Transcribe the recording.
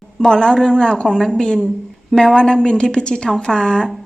บอกเล่าเรื่องราวของนักบิน แม้ว่านักบินที่พิชิตท้องฟ้า